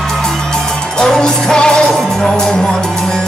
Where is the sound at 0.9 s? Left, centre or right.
Centre.